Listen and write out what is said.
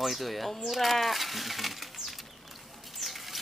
Oh, itu ya. Omura.